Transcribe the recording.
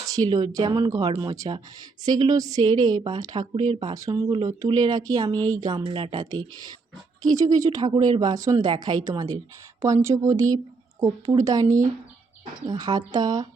ছিল, যেমন ঘর মোছা, সেগুলো সেরে বা ঠাকুরের বাসনগুলো তুলে রাখি আমি এই গামলাটাতে। কিছু কিছু ঠাকুরের বাসন দেখাই তোমাদের। পঞ্চপ্রদীপ, কর্পূরদানি, হাতা।